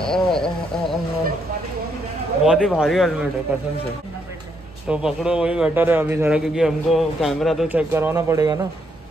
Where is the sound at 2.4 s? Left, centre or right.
Centre.